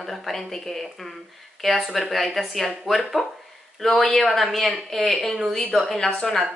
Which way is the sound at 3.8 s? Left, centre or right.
Centre.